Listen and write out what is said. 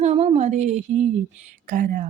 మమ దేహి. కరా.